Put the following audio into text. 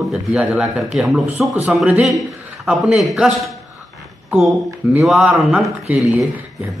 या दिया जला करके हम लोग सुख समृद्धि, अपने कष्ट को निवारण के लिए यह।